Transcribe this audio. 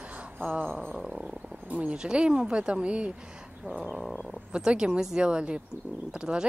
Мы не жалеем об этом, и в итоге мы сделали предложение.